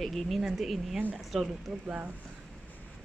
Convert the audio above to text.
Kayak gini nanti ininya nggak terlalu tebal.